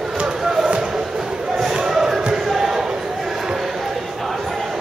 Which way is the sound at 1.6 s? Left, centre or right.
Centre.